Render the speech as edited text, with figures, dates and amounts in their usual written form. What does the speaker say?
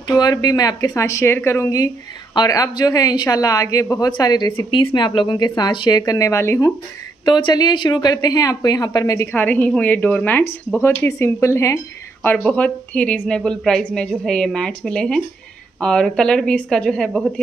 Tour भी मैं आपके साथ शेयर करूँगी। और अब जो है इंशाल्लाह आगे बहुत सारी रेसिपीज़ मैं आप लोगों के साथ शेयर करने वाली हूँ। तो चलिए शुरू करते हैं। आपको यहाँ पर मैं दिखा रही हूँ ये डोर मैट्स, बहुत ही सिंपल हैं और बहुत ही रीज़नेबल प्राइस में जो है ये मैट्स मिले हैं और कलर भी इसका जो है बहुत ही।